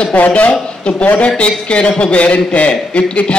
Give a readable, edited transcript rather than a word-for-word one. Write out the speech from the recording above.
The border takes care of a wear and tear. It